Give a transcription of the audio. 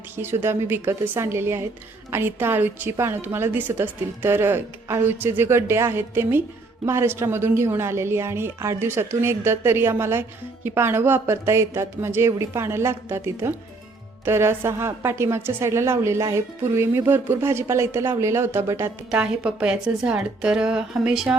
ही सुद्धा मी विकतच आणलेली आहेत. आणि इथं आळूची पानं तुम्हाला दिसत असतील, तर आळूचे जे गड्डे आहेत ते मी महाराष्ट्रामधून घेऊन आलेली आहे आणि 8 दिवसातून एकदा तरी आम्हाला ही पानं वापरता येतात, म्हणजे एवढी पानं लागतात इथं. तर असा हा पाठीमागच्या साईडला लावलेला आहे. पूर्वी मी भरपूर भाजीपाला इथं लावलेला होता, बट आता आहे पपयाचं झाड. तर हमेशा.